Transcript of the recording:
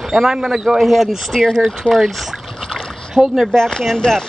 And I'm going to go ahead and steer her towards holding her back end up.